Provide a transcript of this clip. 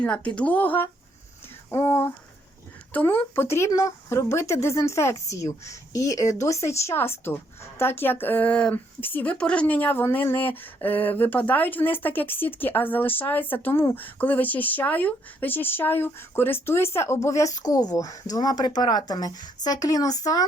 Підлога. О, тому потрібно робити дезінфекцію. І досить часто, так як всі випорожнення, вони не випадають вниз, так як сітки, а залишаються. Тому, коли вичищаю, користуюся обов'язково двома препаратами. Це Кліносан.